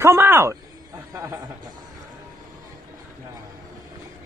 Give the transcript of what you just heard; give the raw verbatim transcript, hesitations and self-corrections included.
Come out!